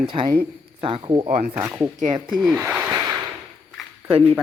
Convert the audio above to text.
ใช้สาคูอ่อนสาคูแก๊สที่ เคยมีปัญ